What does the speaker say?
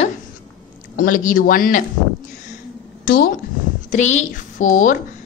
உங்களுக்கு இது 1 2 3 4.